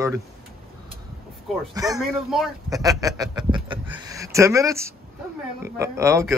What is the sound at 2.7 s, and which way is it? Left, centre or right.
Speech, centre.